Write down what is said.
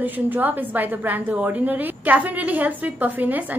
Solution Drop is by the brand The Ordinary. Caffeine really helps with puffiness and